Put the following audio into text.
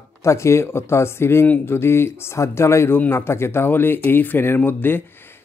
থাকে, অর্থাৎ সিলিং যদি ছাদ ঢালাই রুম না থাকে, তাহলে এই ফ্যানের মধ্যে